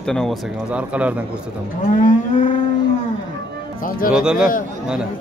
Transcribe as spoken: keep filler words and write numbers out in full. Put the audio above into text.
Bitta novvos ekan, hozir orqalaridan ko'rsataman. Birodarlar, mana.